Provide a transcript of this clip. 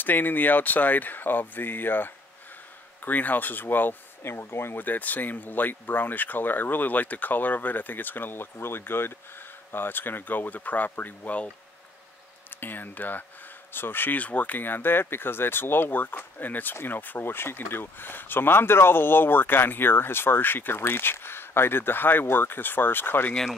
Staining the outside of the greenhouse as well, and we're going with that same light brownish color. I really like the color of it. I think it's going to look really good. It's going to go with the property well. And so she's working on that because that's low work, and it's, you know, for what she can do. So Mom did all the low work on here as far as she could reach. I did the high work as far as cutting in.